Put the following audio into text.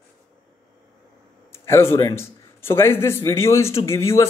Hello students. So guys, this video is to give you a